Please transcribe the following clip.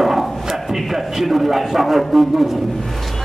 Katika jina la Yesu. La parole délivre.